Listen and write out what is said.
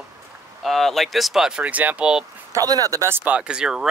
Like this spot, for example, probably not the best spot because you're